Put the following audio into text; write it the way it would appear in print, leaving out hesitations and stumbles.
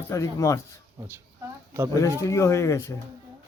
তারিখ মার্চ। আচ্ছা, তারপরে রেজিস্ট্রিও হয়ে গেছে।